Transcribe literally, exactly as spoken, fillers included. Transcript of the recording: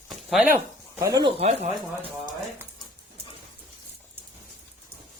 ถอยเร็วถอยแล้วลูกถอยถอยถอยถอย